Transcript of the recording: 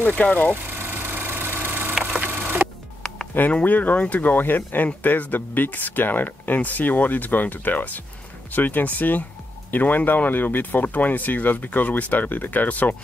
The car off, and we are going to go ahead and test the big scanner and see what it's going to tell us. So you can see it went down a little bit, 426, that's because we started the car. So